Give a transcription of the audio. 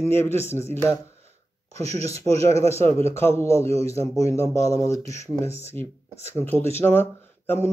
Dinleyebilirsiniz. İlla koşucu sporcu arkadaşlar böyle kablolu alıyor. O yüzden boyundan bağlamalı düşmesi gibi sıkıntı olduğu için ama ben bunu